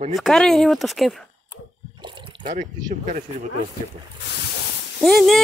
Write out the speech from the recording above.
Вкарай рибата в кепа. Вкарай, ти ще вкараш рибата в кепа. Не, не.